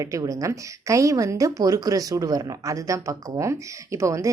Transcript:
விடுங்க. கை வந்து பொறுக்கிற சூடு வரணும், அதுதான் பக்குவம். இப்போ வந்து.